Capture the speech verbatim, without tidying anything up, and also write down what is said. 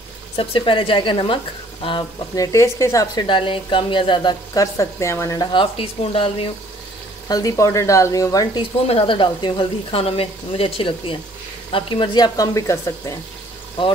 सबसे पहले जाएगा नमक, आप अपने टेस्ट के हिसाब से डालें, कम या ज़्यादा कर सकते हैं। One and half teaspoon डाल रही हूँ। हल्दी पाउडर डाल रही हूँ वन टीस्पून। मैं ज़्यादा डालती हूँ हल्दी खानों में, मुझे अच्छी लगती है। आपकी मर्ज़ी, आप कम भी कर सकते हैं। और।